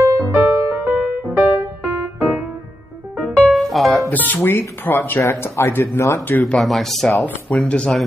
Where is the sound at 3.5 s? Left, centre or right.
Centre.